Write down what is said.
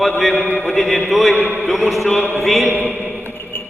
Подвиг один і той, тому що він.